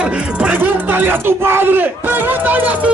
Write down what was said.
Pregúntale a tu madre. Pregúntale a tu